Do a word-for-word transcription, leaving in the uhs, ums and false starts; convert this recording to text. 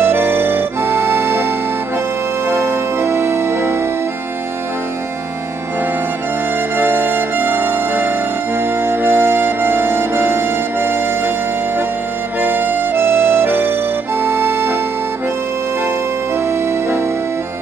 (no speech)